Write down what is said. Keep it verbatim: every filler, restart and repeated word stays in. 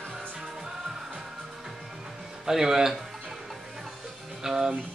Anyway, um.